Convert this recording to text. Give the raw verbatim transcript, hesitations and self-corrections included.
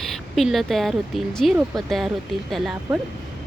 पिल्लं तयार होतील, जी रोपं तयार होतील, त्याला आपण.